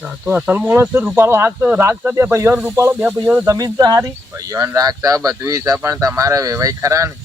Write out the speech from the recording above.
તો અસલ માણસ છે રૂપાળો, હાથ રાગ છે બે ભાઈઓનો રૂપાળો, બે ભાઈઓની જમીન છે હારી. ભાઈઓને રાખતા બધું છે, પણ તમારે વેવાઈ ખરા ને.